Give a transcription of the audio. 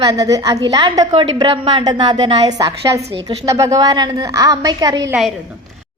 വന്നത് അഖിലാണ്ടകോടി ബ്രഹ്മാണ്ഡനാഥനായ സാക്ഷാൽ ശ്രീകൃഷ്ണ ഭഗവാനാണെന്ന് ആ അമ്മയ്ക്കറിയില്ലായിരുന്നു.